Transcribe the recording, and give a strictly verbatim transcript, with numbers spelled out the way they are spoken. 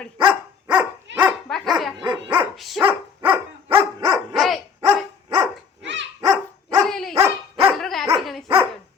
ಬಾ ಕಾವ್ಯ. ಏಯ್, ಇಲ್ಲಿ ಇಲ್ಲಿ, ಎಲ್ರಿಗೂ ಹ್ಯಾಪಿ ಗಣೇಶ ಅಂತ ಹೇಳು.